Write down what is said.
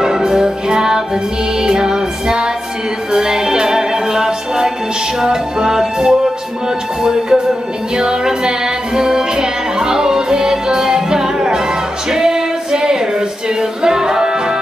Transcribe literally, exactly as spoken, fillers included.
Look how the neon starts to flicker. Life's like a shot, but works much quicker. And you're a man who can hold his liquor. Cheers, here's to love.